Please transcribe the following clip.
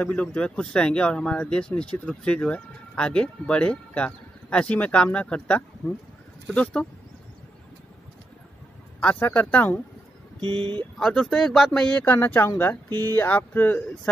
सभी लोग जो है खुश रहेंगे और हमारा देश निश्चित रूप से जो है आगे बढ़ेगा, ऐसी मैं कामना करता हूँ। तो दोस्तों आशा करता हूँ कि, और दोस्तों एक बात मैं ये कहना चाहूँगा कि आप।